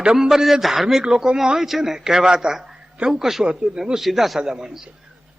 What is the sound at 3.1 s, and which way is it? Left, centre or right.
Speech, centre.